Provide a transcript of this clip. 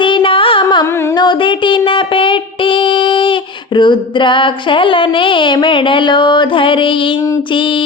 నామం నుదిటిన పెట్టి రుద్రాక్షలనే మెడలో ధరించి.